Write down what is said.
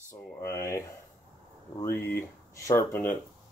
So I re-sharpened it.